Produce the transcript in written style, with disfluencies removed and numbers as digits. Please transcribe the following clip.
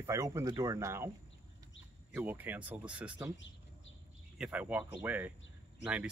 If I open the door now, it will cancel the system. If I walk away, 90